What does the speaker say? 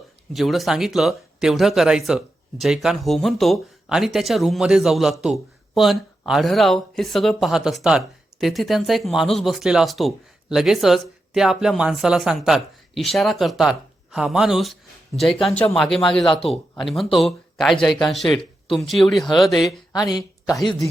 जेवढं सांगितलं तेवढं करायचं. जयकांत हो म्हणतो आणि त्याच्या रूममध्ये जाऊ लागतो. पण आढळराव हे सगळं पाहत असतात. तेथे त्यांचा एक माणूस बसलेला असतो. लगेचच ते आपल्या माणसाला सांगतात, इशारा करतात. हा माणूस जयकांतच्या मागे मागे जातो आणि म्हणतो, काय जयकांत शेठ, तुमची एवढी हळद आहे आणि काहीच.